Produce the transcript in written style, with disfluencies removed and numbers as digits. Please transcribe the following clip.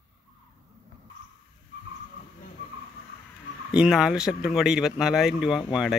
ഈ 4 ഷട്ടറും കൂടി 24,000 രൂപ വാടക.